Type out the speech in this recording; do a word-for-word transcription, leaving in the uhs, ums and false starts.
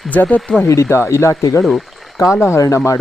ಜಡತ್ವ ಹಿಡಿದ ಇಲಾಖೆಗಳು ಕಾಲಹರಣ.